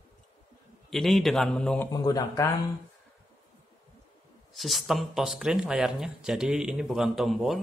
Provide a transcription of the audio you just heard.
Ini dengan menggunakan sistem touchscreen layarnya. Jadi ini bukan tombol.